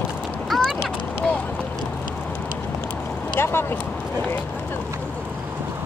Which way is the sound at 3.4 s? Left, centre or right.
Left.